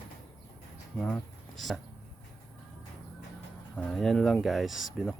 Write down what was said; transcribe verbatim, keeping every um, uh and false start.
No? Ayan lang guys. Binuk